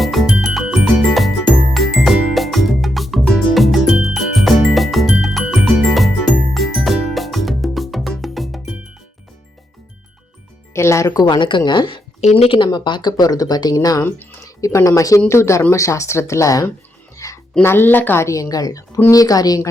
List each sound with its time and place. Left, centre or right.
0.0 s music: centre
10.8 s music: left
11.1 s speech: left
17.2 s music: left
17.6 s a woman's voice: left
18.3 s a woman's voice: left